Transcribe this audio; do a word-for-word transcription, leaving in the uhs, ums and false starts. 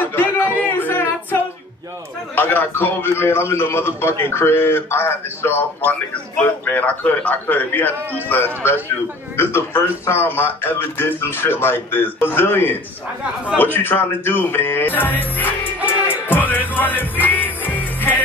Dig right in, son. I told you. I got COVID, man. I'm in the motherfucking crib. I had to show off my nigga Spliff, man. I couldn't, I couldn't. We had to do something special. This is the first time I ever did some shit like this. Resilience. What you trying to do, man?